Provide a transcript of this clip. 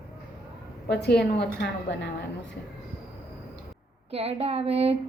પછી એનું અથાણું બનાવવાનું છે. કેરડા હવે.